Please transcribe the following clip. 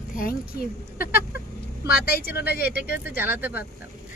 Thank you. মাথায় ছিল না যে এটাকেও তো জ্বালাতে পারতাম।